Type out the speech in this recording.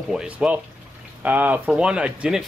Boys? Well, for one, I didn't